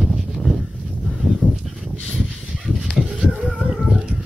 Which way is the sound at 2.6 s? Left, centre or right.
Centre.